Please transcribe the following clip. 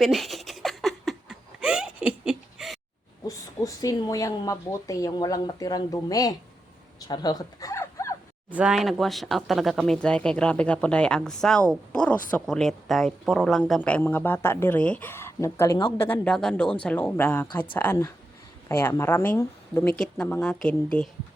Kuskusin mo yang mabuti, yung walang matirang dumi. Charot. Zay, nag-wash out talaga kami, Zay. Kay grabe ka po, day, agsaw. Puro sukulit, day. Puro langgam kay ang mga bata dire. Nagkalingog dagan-dagan doon sa loob, kahit saan. Kaya maraming dumikit na mga candy.